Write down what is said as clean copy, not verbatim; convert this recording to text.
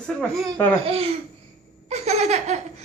Isırma. Tamam.